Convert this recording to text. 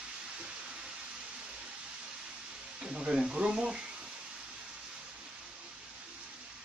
Que no queden grumos.